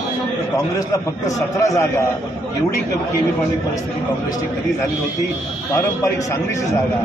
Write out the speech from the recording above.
तर काँग्रेसला फक्त 17 जागा, एवढी कमी केविलवाणी परिस्थिती काँग्रेसची कधी झाली नव्हती. पारंपरिक सांगलीची जागा.